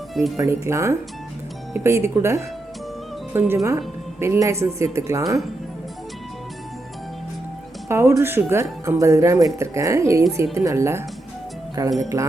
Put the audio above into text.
Beat பண்ணிக்கலாம். இப்போ இது கூட கொஞ்சமாக வெண்ணிலா எசன்ஸ் சேர்த்துக்கலாம். Powder sugar 50 gram எடுத்திருக்கேன். இதையும் சேர்த்து நல்லா கலந்துக்கலாம்.